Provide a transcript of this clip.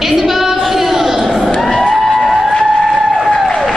Isabel Hill.